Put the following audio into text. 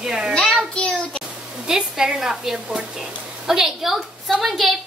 Now do this better not be a board game. Okay, go. Someone gave.